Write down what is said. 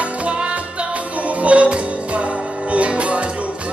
3 tan nouvo pouvwa pou nwayom.